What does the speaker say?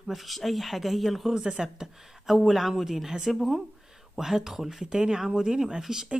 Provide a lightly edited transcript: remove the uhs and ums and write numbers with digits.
مفيش اي حاجة، هي الغرزة ثابتة. أول عمودين هسيبهم وهدخل في تاني عمودين، يبقى مفيش اي.